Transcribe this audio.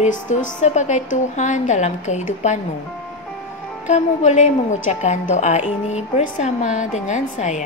Kristus sebagai Tuhan dalam kehidupanmu. Kamu boleh mengucapkan doa ini bersama dengan saya.